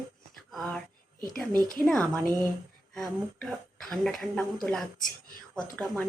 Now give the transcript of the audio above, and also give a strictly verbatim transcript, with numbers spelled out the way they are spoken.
আর এটা মেখে না মানে মুখটা ঠান্ডা ঠান্ডা মতো লাগছে, অতটা মানে।